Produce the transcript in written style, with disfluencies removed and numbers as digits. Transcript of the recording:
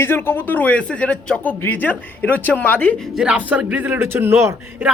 Grizzle কবুতর রয়েছে, যেটা চকো গ্রিজেল, এটা হচ্ছে মাদি, যেটা আফসান গ্রিজেল, এটা হচ্ছে নর। এটা।